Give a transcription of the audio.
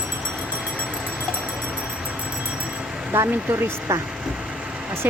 Daming turista. Kasi